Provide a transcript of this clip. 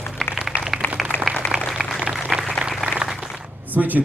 Słuchejcie,